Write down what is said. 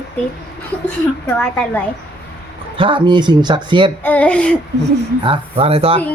ติด คือว่าแต่เลย ถ้ามีสิ่งศักดิ์สิทธิ์ เออ อ่ะ ว่าไงต่อ